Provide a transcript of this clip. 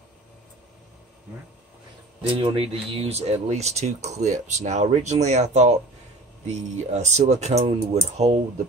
Then you'll need to use at least two clips. Now, originally I thought the silicone would hold the